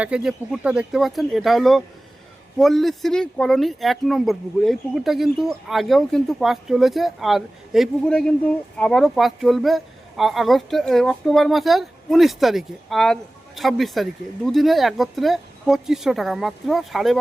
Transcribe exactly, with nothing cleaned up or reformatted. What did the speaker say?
একে যে পুকুরটা দেখতে পাচ্ছেন, এটা হলো পল্লীশ্রী কলোনির এক নম্বর পুকুর। এই পুকুরটা কিন্তু আগেও কিন্তু পাস চলেছে, আর এই পুকুরে কিন্তু আবারও পাস চলবে আগস্টে, অক্টোবর মাসের উনিশ তারিখে আর ছাব্বিশ তারিখে, দুদিনে একত্রে পঁচিশশো টাকা, মাত্র সাড়ে।